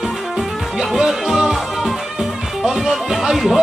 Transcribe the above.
يا حويطة الله بحيهم.